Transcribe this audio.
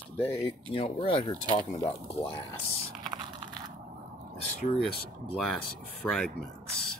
Today, you know, we're out here talking about glass. Mysterious glass fragments.